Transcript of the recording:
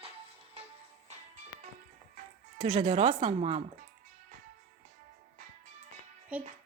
Ти вже доросла, мама?